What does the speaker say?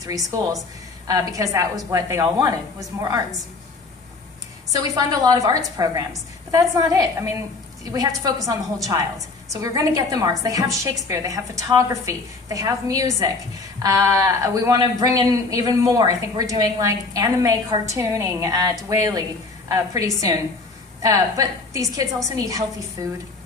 Three schools, because that was what they all wanted, was more arts. So we fund a lot of arts programs, but that's not it. I mean, we have to focus on the whole child. So we're going to get them arts. They have Shakespeare, they have photography, they have music. We want to bring in even more. I think we're doing like anime cartooning at Whaley pretty soon. But these kids also need healthy food.